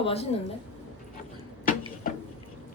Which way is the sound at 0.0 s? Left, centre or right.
Centre.